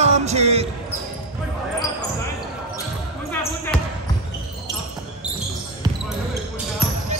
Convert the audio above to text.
三次。